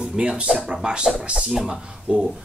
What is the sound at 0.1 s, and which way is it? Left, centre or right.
Speech, centre.